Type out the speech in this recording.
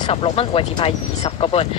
16蚊，位置派20個半。